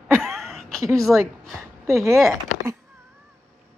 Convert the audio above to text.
He was like, the heck?